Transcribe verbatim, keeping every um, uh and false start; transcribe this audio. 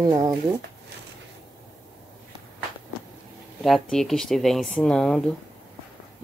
Ensinando, pra tia que estiver ensinando.